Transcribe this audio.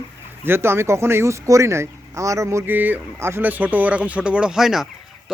যেহেতু আমি কখনো ইউজ করি নাই, আমার মুরগি আসলে ছোটো, ওরকম ছোটো বড় হয় না। তো।